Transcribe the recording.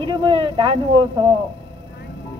이름을 나누어서.